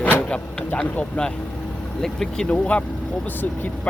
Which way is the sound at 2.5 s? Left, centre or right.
Left.